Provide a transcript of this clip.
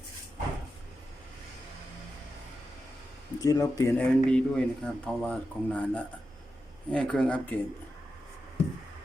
เมื่อกี้เราเปลี่ยน LNB ด้วยนะครับ เพราะว่าคงนานละ เครื่องอัปเกรด